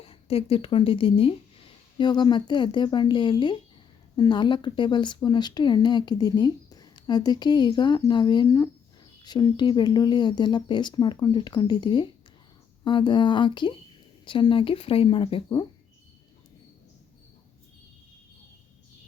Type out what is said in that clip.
ತೆಗೆದಿಟ್ಕೊಂಡಿದ್ದೀನಿ. ಇವಾಗ ಮತ್ತೆ ಅದೇ ಬಾಣಲೆಯಲ್ಲಿ 4 ಟೇಬಲ್ ಸ್ಪೂನಷ್ಟು ಎಣ್ಣೆ ಹಾಕಿದ್ದೀನಿ. ಅದಕ್ಕೆ ಈಗ ನಾವೇನು ಶುಂಠಿ ಬೆಳ್ಳುಳ್ಳಿ ಅದೆಲ್ಲ ಪೇಸ್ಟ್ ಮಾಡ್ಕೊಂಡು ಇಟ್ಕೊಂಡಿದ್ದೀವಿ, ಅದು ಹಾಕಿ ಚೆನ್ನಾಗಿ ಫ್ರೈ ಮಾಡಬೇಕು.